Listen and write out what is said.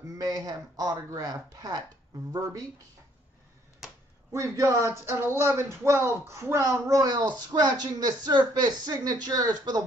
Mayhem autograph, Pat Verbeek. We've got an 11-12 Crown Royal scratching the surface signatures for the